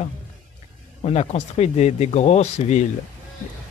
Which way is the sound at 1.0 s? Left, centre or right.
Left.